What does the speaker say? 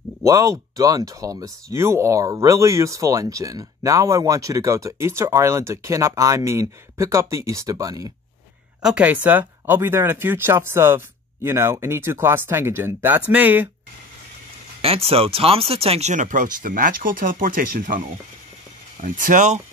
Well done, Thomas. You are a really useful engine. Now I want you to go to Easter Island to pick up the Easter Bunny. Okay, sir. I'll be there in a few chops of, you know, an E2 class tank engine. That's me! And so, Thomas the Tank Engine approached the magical teleportation tunnel. Until...